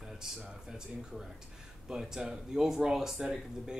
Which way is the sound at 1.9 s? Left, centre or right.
Centre.